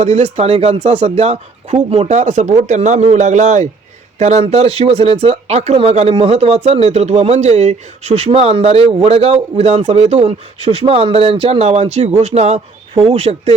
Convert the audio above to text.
स्थानिकांचा सध्या खूप मोठा सपोर्ट त्यांना मिळू लागला आहे. त्यानंतर शिवसेनेचं आक्रमक आणि महत्त्वाचं नेतृत्व म्हणजे सुषमा अंधारे. वडगाव विधानसभेतून सुषमा अंधारे यांच्या नावांची घोषणा होऊ शकते.